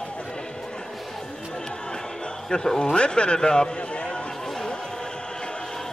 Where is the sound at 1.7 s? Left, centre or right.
Left.